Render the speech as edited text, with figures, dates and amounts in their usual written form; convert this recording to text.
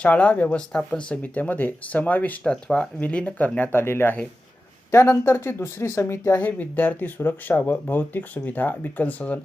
शाळा व्यवस्थापन समितीमध्ये समाविष्ट अथवा विलीन करण्यात आलेले आहे. त्यानंतरची दुसरी समिती आहे विद्यार्थी सुरक्षा व भौतिक सुविधा विकसन.